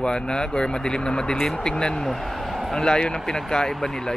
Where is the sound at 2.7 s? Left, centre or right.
Centre.